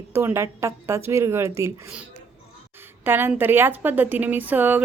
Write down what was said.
तोंडात टाकताच विरघळतील. त्यानंतर याच पद्धतीने मी सगळे.